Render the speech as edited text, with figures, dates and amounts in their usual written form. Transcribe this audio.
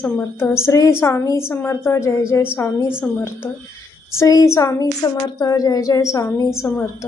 Samarth. Shri Swami Samarth Jai Jai Swami Samarth. Shri Swami Samarth Jai Jai Swami Samarth.